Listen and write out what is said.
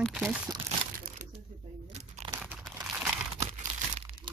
Pièces.